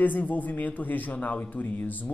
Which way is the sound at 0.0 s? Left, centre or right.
Left.